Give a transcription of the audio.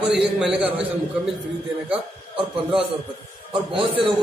पर एक महीने का राशन मुकम्मल फ्री देने का और 1500 रुपये और बहुत से लोगों।